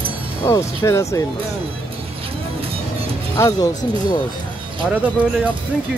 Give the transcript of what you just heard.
Olsun, fena sayılmaz. Yani Az olsun bizim olsun. Arada böyle yapsın ki.